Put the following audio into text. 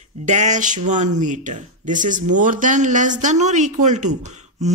Dash 1 meter. This is more than, less than or equal to?